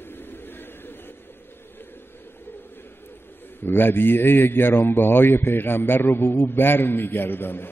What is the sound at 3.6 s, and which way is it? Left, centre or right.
A man's voice, left.